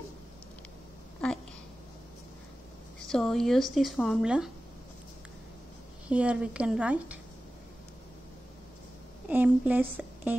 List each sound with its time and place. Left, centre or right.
3.1 s a woman's voice: centre
6.0 s a woman's voice: centre
9.3 s a woman's voice: centre